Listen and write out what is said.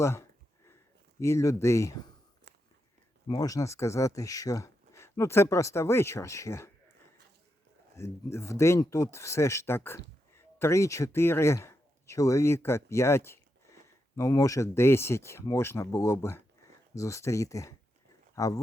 І людей. Можна сказати, що, ну, це просто вечір ще. Вдень тут все ж так 3-4 чоловіка, 5, ну, може, 10 можна було би зустріти. А.